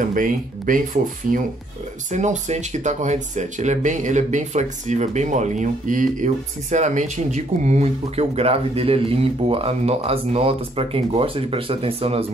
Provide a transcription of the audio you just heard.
Também bem fofinho. Você não sente que tá com headset. Ele é bem flexível, bem molinho e eu sinceramente indico muito porque o grave dele é limpo, as notas, para quem gosta de prestar atenção nas